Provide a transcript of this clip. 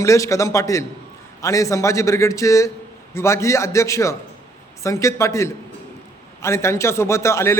कमलेश कदम पाटील आणि संभाजी ब्रिगेडचे विभागीय अध्यक्ष संकेत पाटील आणि त्यांच्यासोबत आलेले.